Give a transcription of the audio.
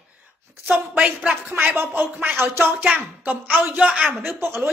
សុំបីប្រាប់ខ្មែរបងប្អូនខ្មែរឲ្យចងចាំកុំឲ្យយកអាមនុស្សពុករលួយ។